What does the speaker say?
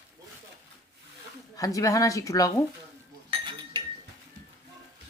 한 집에 하나씩 주려고?